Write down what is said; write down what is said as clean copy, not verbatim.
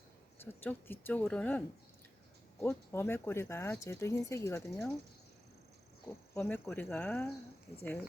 저쪽 뒤쪽으로는 꽃 범의꼬리가 쟤도 흰색이거든요. 꽃 범의꼬리가 이제